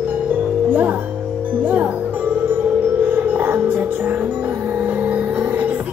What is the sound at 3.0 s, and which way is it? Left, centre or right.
Music, right.